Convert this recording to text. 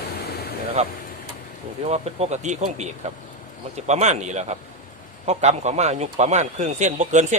นี่นะครับ นี่ถือว่าเป็นปกติของเบรกครับ มันจะประมาณนี้แหละครับ พอกำเข้ามายุบประมาณครึ่งเส้นบ่เกินเส้น